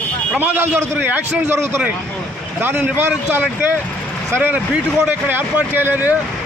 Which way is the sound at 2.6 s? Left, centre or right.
Right.